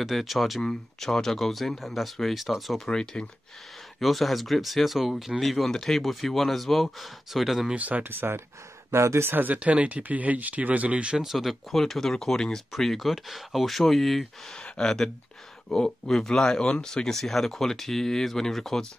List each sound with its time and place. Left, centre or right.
0.0 s speech: centre
2.9 s speech: centre
4.0 s speech: centre
7.7 s speech: right
8.1 s speech: right
8.9 s speech: right
9.6 s speech: right
11.1 s speech: centre
14.5 s speech: centre